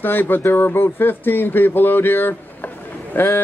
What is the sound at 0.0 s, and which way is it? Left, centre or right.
Speech, left.